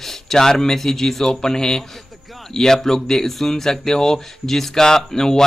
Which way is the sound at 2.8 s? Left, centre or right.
Centre.